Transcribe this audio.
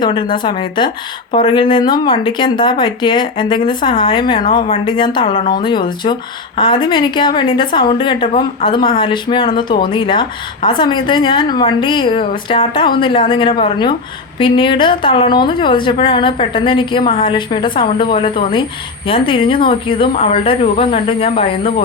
ചെയ്തുകൊണ്ടിരുന്ന സമയത്ത് പുറകിൽ നിന്നും വണ്ടിക്ക് എന്താ പറ്റിയേ, എന്തെങ്കിലും സഹായം വേണോ, വണ്ടി ഞാൻ തള്ളണോ എന്ന് ചോദിച്ചു. ആദ്യം എനിക്ക് ആ പെണ്ണിന്റെ സൗണ്ട് കേട്ടപ്പം അത് മഹാലക്ഷ്മിയാണെന്ന് തോന്നിയില്ല. ആ സമയത്ത് ഞാൻ വണ്ടി സ്റ്റാർട്ടാവുന്നില്ല എന്നിങ്ങനെ പറഞ്ഞു. പിന്നീട് തള്ളണമെന്ന് ചോദിച്ചപ്പോഴാണ് പെട്ടെന്ന് എനിക്ക് മഹാലക്ഷ്മിയുടെ സൗണ്ട് പോലെ തോന്നി. ഞാൻ തിരിഞ്ഞു നോക്കിയതും അവളുടെ രൂപം കണ്ട് ഞാൻ ഭയന്നു പോയി.